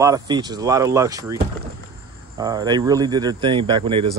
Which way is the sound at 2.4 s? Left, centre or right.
Centre.